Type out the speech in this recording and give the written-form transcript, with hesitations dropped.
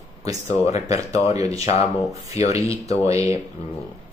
Questo repertorio, diciamo, fiorito e